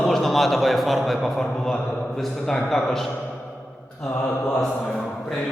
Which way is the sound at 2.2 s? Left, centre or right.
Centre.